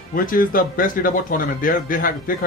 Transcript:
Which is the best leaderboard tournament. They